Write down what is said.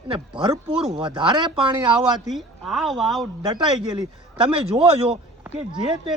અને ભરપૂર વધારે પાણી આવવાથી આ વાવ દટાઈ ગયેલી. તમે જુઓ છો કે જે તે.